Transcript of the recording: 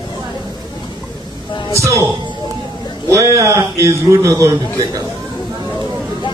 So, where is Ruto going to take us?